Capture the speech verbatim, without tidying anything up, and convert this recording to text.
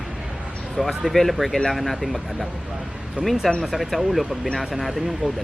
So as developer, kailangan natin mag-adapt. So minsan, masakit sa ulo pag binasa natin yung code.